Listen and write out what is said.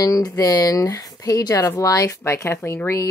And then Page Out of Life by Kathleen Reed.